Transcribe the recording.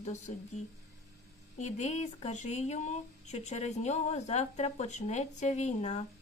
До судді. Іди і скажи йому, що через нього завтра почнеться війна.